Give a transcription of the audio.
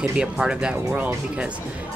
Could be a part of that world because